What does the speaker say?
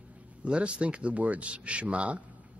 Let us think of the words Shema.